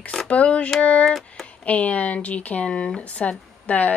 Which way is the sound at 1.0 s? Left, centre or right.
Centre.